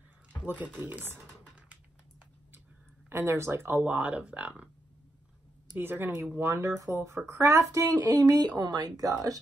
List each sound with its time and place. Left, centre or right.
0.7 s computer keyboard: right
3.1 s speech: right; by 4.6 s centre
5.8 s speech: right